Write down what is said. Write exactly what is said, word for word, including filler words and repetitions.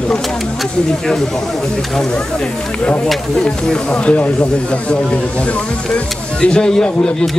C'est tout nickel, le parcours impeccable. Bravo à tous les partenaires, les organisateurs, les bénévoles. Déjà hier, vous l'aviez dit.